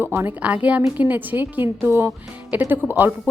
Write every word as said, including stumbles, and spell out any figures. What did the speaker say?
অনেক আগে আমি কিনেছি, কিন্তু এটাতে খুব অল্প।